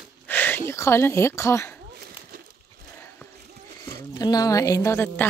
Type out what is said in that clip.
Ít khó là ít khó. Nó mà em đâu ta.